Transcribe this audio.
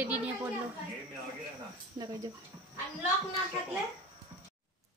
নিয়ে পড়লো। দেখো যে। আর লক না থাকলে।